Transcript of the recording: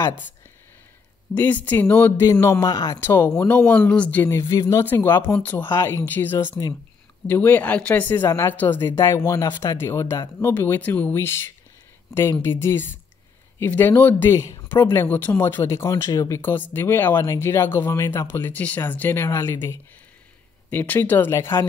Heart. Dis thing no dey normal at all. We no wan lose Genevieve. Nothing go happen to her in Jesus' name. The way actresses and actors dey die one after the other, no be wetin we wish dem be this. If dem no dey, problem go too much for the country o, because the way our Nigeria government and politicians generally dey treat us like animals.